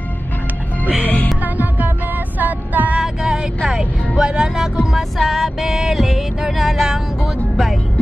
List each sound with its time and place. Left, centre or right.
1.0 s music: left
1.4 s music: right
3.0 s vehicle: centre
4.2 s speech: centre
4.9 s music: centre